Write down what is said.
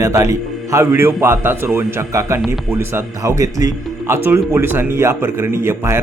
आली. हा व्हिडिओ पाहताच रोहनच्या काकांनी पोलिसात धाव घेतली. आचोळी पोलिसांनी या प्रकरणी FIR.